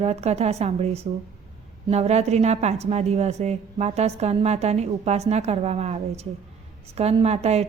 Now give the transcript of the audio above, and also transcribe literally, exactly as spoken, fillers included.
વ્રત કથા સાંભળીશું. નવરાત્રિના પાંચમા દિવસે માતા સ્કંદ માતાની ઉપાસના કરવામાં આવે છે. સ્કંદ માતા.